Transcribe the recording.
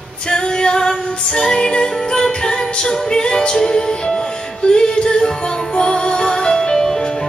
怎样才能够看穿面具里的谎话？